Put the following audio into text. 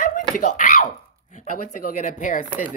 I went to go, ow! I went to go get a pair of scissors.